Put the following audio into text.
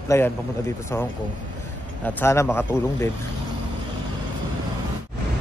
Applyan pumunta dito sa Hong Kong. At sana makatulong din.